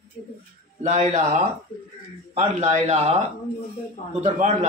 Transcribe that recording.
لا الہ، پڑھ لا الہ، پتر پڑھ۔